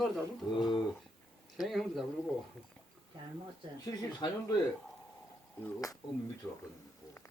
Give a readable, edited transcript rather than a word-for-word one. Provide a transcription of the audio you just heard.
그 생형도 잘 부르고. 잘 먹었어요. 74년도에 어머니 밑으로 왔거든요.